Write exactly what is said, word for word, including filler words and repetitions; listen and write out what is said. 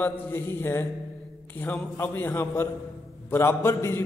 बात यही है कि हम अब यहाँ पर बराबर डिजिट।